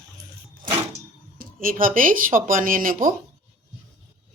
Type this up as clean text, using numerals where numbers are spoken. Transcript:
এইভাবেই সব বানিয়ে নেব।